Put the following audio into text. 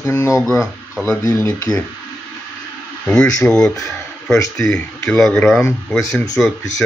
Немного в холодильнике. Вышло вот почти килограмм, 850.